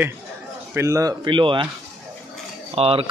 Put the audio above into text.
Pillow है और।